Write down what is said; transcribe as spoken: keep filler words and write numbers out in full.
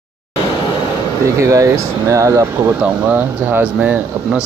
देखिए गाइस, मैं आज आपको बताऊंगा जहाज़ में अपना।